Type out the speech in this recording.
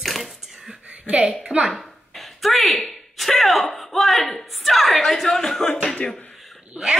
Swift. Okay, come on. 3, 2, 1, start! I don't know what to do. Yeah.